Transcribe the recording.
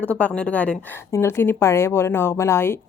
അടുത്ത് പറഞ്ഞൊരു കാര്യം, നിങ്ങൾക്കിനി പഴയ പോലെ നോർമലായി.